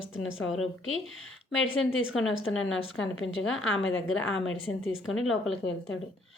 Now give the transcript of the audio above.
వస్తున్న సౌరభ్కి మెడిసిన్ తీసుకొని వస్తున్న నర్స్ కనిపించగా ఆమె దగ్గర ఆ మెడిసిన్ తీసుకొని లోపలికి వెళ్తాడు.